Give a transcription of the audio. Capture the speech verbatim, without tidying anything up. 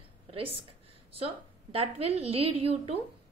Risk. So that will lead you to.